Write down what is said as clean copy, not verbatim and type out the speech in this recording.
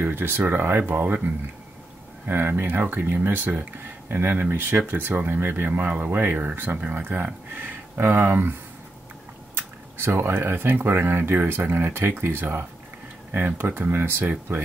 Do is just sort of eyeball it, and I mean, how can you miss an enemy ship that's only maybe a mile away or something like that? So I think what I'm going to do is I'm going to take these off and put them in a safe place.